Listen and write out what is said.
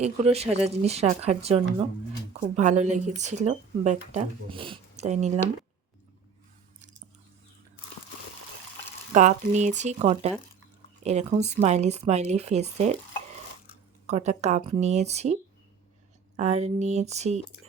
এগুলো সাজা জিনিস রাখার জন্য খুব ভালো লেগেছিল ব্যাগটা, তাই নিলাম। কাপ নিয়েছি কটা, এরকম স্মাইলি স্মাইলি ফেসের কটা কাপ নিয়েছি। আর নিয়েছি।